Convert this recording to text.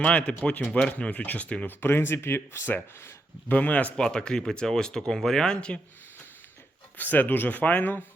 Маєте потім верхню цю частину. В принципі, все. БМС плата кріпиться ось в такому варіанті. Все дуже файно.